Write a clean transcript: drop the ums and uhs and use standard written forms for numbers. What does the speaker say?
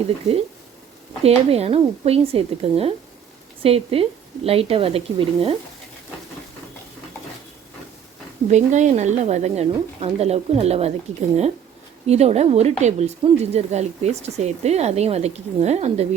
இதுக்கு தேவையான உப்பையும் சேர்த்துக்கோங்க. சேர்த்து லைட்டாக வதக்கி விடுங்க. வெங்காயம் நல்லா வதங்கணும், அந்தளவுக்கு நல்லா வதக்கிக்கோங்க. இதோட 1 table spoon ginger garlic paste சேர்த்து அதையும் வதக்கிக்கோங்க. அந்த